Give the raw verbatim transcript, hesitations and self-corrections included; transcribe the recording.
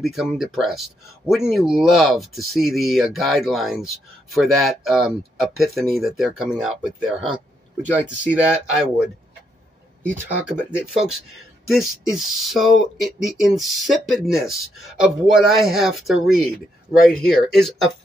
Become depressed. Wouldn't you love to see the uh, guidelines for that um, epiphany that they're coming out with there, huh? Would you like to see that? I would. You talk about that, folks, this is so, the insipidness of what I have to read right here is a